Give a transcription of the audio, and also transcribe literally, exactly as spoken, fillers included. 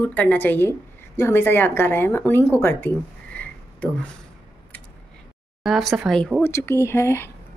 करना चाहिए जो हमेशा यादगार रहे हैं, मैं उन्हीं को करती हूँ। तो साफ़ सफाई हो चुकी है।